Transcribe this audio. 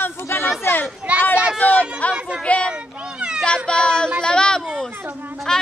Enfocant al cel. Ara tots enfoquem cap als lavabos.